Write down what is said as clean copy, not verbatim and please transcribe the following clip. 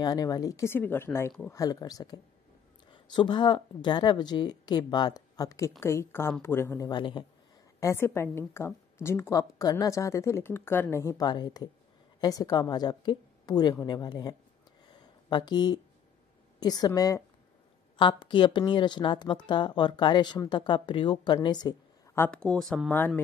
आने वाली किसी भी कठिनाई को हल कर सकें। सुबह 11 बजे के बाद आपके कई काम पूरे होने वाले हैं। ऐसे पेंडिंग काम जिनको आप करना चाहते थे लेकिन कर नहीं पा रहे थे, ऐसे काम आज आपके पूरे होने वाले हैं। बाकी इस समय आपकी अपनी रचनात्मकता और कार्यक्षमता का प्रयोग करने से आपको सम्मान।